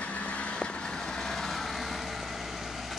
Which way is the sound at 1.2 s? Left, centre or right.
Centre.